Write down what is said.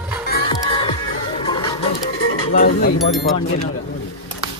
മതി, മതി.